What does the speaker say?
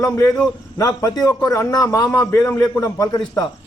లేదు. నాకు ప్రతి ఒక్కరు అన్న మామ భేదం లేకుండా పలకరిస్తా.